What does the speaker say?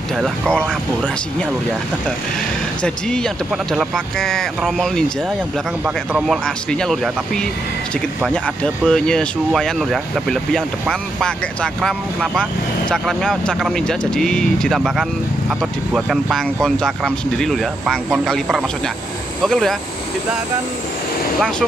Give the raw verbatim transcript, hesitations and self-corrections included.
Adalah kolaborasinya lur ya. Jadi yang depan adalah pakai tromol Ninja, yang belakang pakai tromol aslinya lur ya. Tapi sedikit banyak ada penyesuaian lur ya. Lebih-lebih yang depan pakai cakram. Kenapa? Cakramnya cakram Ninja, jadi ditambahkan atau dibuatkan pangkon cakram sendiri lur ya, pangkon kaliper maksudnya. Oke lur ya, kita akan langsung.